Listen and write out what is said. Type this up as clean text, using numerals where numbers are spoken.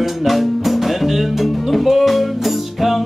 Night, and in the morn.